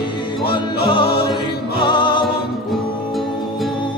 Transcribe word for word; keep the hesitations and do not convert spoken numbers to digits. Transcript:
Allora.